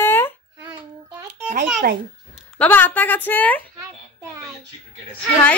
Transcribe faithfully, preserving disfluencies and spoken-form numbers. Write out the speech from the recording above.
বাবা আতা গাছে। হাই।